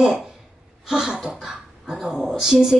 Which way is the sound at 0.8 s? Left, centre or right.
Centre.